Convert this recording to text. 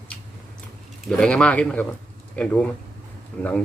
เดี๋ยวแบ่งให้มากินนะครับเอ็นดูมันหนัง